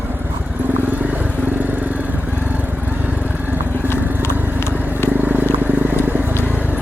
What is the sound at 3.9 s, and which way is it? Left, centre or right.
Vehicle, left.